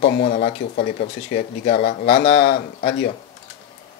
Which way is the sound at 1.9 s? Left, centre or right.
Left.